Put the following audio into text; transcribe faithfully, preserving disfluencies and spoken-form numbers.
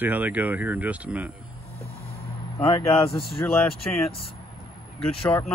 See how they go here in just a minute. All right, guys, this is your last chance. Good sharp knife.